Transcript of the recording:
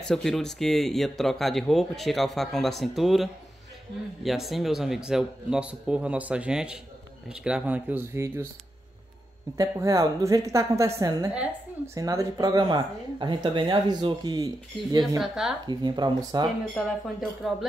Seu peru disse que ia trocar de roupa, tirar o facão da cintura. E assim, meus amigos, é o nosso povo, a nossa gente. A gente gravando aqui os vídeos em tempo real, do jeito que tá acontecendo, né? É sim. Sem nada de programar. A gente também nem avisou que ia vir pra cá, que vinha pra almoçar. Porque meu telefone deu problema.